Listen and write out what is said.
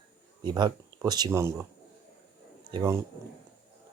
বিভাগ, পশ্চিমবঙ্গ। এবং।